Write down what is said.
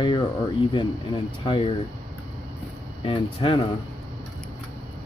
Or even an entire antenna.